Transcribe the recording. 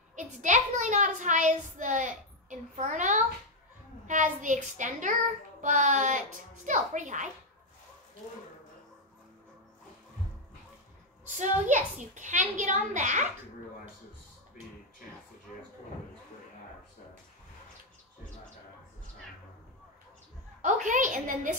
It's definitely not as high as the Inferno, has the extender, but still pretty high. So yes, you can get on that. She realizes the chance that she has COVID is pretty high, so she's not gonna this time. Okay, and then this